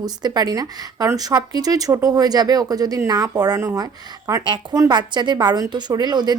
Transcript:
বুঝতে পারি না, কারণ সব কিছুই ছোটো হয়ে যাবে ওকে যদি না পরানো হয়। কারণ এখন বাচ্চাদের বাড়ন্ত শরীর, ওদের।